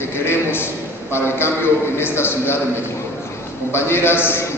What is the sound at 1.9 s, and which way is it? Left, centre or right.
Speech, left.